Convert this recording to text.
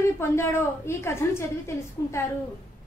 పొందాడో ఈ కథను చదివి తెలుసుకుంటారు.